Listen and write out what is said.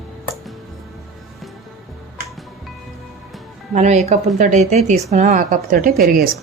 మనం ఏ కప్పులతో అయితే తీసుకున్నామో ఆ కప్పుతోటి పెరుగు.